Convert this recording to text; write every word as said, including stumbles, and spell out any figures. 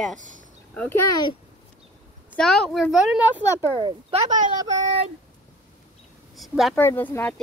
Yes. Okay. So, we're voting off Leopard. Bye-bye, Leopard. Leopard was not the